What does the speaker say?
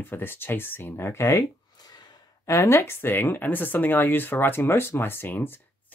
For this chase scene, okay? Next thing, and this is something I use for writing most of my scenes,